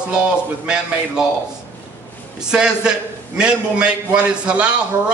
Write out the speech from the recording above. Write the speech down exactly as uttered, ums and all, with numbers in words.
Laws with man-made laws. It says that men will make what is halal haram.